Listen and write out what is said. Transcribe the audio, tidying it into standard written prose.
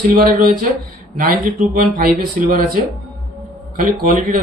সিলভারের রয়েছে, 92.5-এর সিলভার আছে। খালি কোয়ালিটিটা।